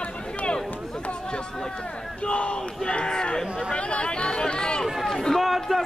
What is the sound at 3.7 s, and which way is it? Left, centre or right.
Chatter, left.